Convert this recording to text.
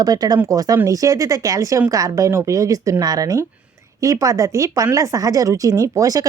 పెట్టడం కోసం నిషేధిత కాల్షియం కార్బైడ్ను ఉపయోగిస్తున్నారని, ఈ పద్ధతి పండ్ల సహజ రుచిని, పోషక.